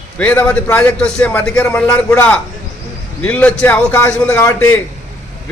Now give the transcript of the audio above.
Vedavathi project వస్తే మద్దికెర మండలానికి కూడా నీళ్ళు వచ్చే అవకాశం ఉంది కాబట్టి.